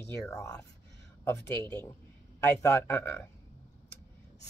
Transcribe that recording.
Year off of dating. I thought, uh-uh.